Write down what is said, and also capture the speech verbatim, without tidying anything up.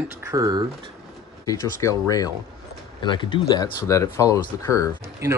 Curved H O scale rail, and I could do that so that it follows the curve. You know,